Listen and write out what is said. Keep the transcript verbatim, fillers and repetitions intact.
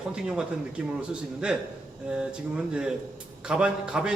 헌팅용 같은 느낌으로 쓸 수 있는데, 에, 지금은 이제 가반, 가베.